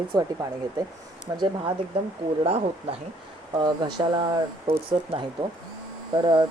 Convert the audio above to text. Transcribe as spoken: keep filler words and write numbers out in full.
वाटी पाणी घेते, म्हणजे भात एकदम कोरडा होत नाही, घशाला टोचत नाही तो. तर.